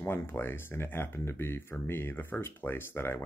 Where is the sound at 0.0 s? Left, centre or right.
Left.